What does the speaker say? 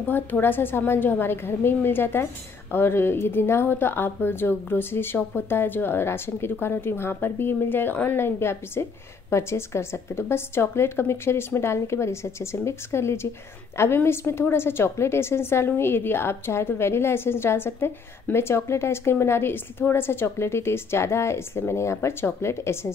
बहुत थोड़ा सा सामान जो हमारे घर में ही मिल जाता है, और यदि ना हो तो आप जो ग्रोसरी शॉप होता है, जो राशन की दुकान होती है, वहाँ पर भी ये मिल जाएगा। ऑनलाइन भी आप इसे परचेस कर सकते हैं। तो बस चॉकलेट का मिक्सचर इसमें डालने के बाद इसे अच्छे से मिक्स कर लीजिए। अभी मैं इसमें थोड़ा सा चॉकलेट एसेंस डालूंगी। यदि आप चाहें तो वैनिला एसेंस डाल सकते हैं। मैं chocolate ice cream बना रही हूँ इसलिए थोड़ा सा चॉकलेटी टेस्ट ज़्यादा है, इसलिए मैंने यहाँ पर चॉकलेट एसेंस।